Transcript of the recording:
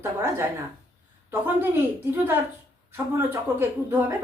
করা যায় না। তখন তিনি তৃতীয়তার সম্পন্ন চক্রকে ক্রুদ্ধভাবে।